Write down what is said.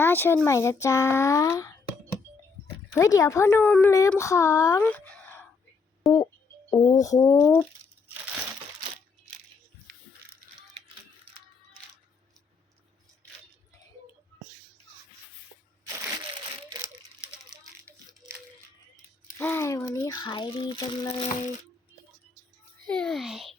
เชิญใหม่นะจ๊ะ เฮ้ย เดี๋ยวพ่อหนุ่มลืมของ โอ้โห เฮ้ยวันนี้ขายดีจังเลย เฮ้ย